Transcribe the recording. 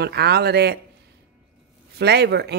All of that flavor.